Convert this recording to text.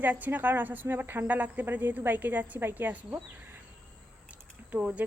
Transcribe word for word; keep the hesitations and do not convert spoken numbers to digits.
যাচ্ছি না, কারণ আসার সময় আবার ঠান্ডা লাগতে পারে, যেহেতু বাইকে যাচ্ছি, বাইকে আসবো। তো যে।